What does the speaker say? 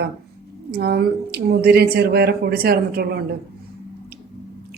മുതിരയും ചെറുപയറും കൂടി ചേർന്നിട്ടുള്ളതുകൊണ്ട്.